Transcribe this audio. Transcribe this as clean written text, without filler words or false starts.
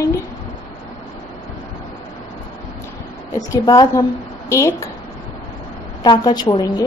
इसके बाद हम एक टाँका छोड़ेंगे।